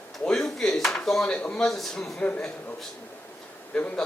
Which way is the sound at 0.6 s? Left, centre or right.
Centre.